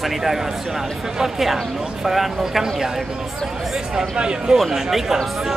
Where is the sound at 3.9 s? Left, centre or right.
Right.